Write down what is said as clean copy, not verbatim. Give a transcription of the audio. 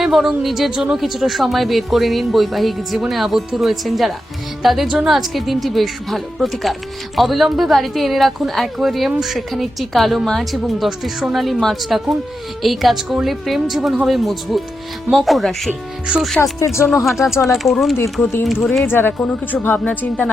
বরং নিজের জন্য কিছুটা সময় বের করে নিন। বৈবাহিক জীবনে আবদ্ধ রয়েছেন যারা, তাদের জন্য আজকের দিনটি বেশ ভালো। প্রতিকার: অবিলম্বে বাড়িতে এনে রাখুন অ্যাকোয়ারিয়াম, সেখানে একটি কালো মাছ এবং 10টি সোনালী মাছ রাখুন। এই কাজ করলে প্রেম জীবন হবে মজবুত। মকর রাশি, সুস্বাস্থ্যের জন্য হাঁটা চলা করুন। দীর্ঘদিন ধরে যারা কোনো কিছু ভাবনা চিন্তা